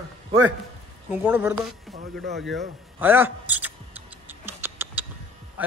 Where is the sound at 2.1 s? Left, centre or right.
Right.